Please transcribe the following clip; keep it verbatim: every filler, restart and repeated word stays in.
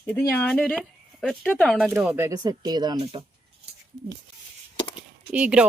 ഇത് ഞാനൊരു ഒറ്റ തവണ grow bag set ചെയ്തതാണ് കേട്ടോ. ഈ ഗ്രോ.